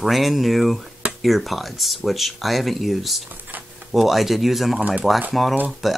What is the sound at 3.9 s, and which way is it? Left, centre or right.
Speech, centre.